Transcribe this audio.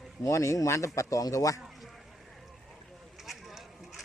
หมอนี่มันจะปะตองเถอะวะ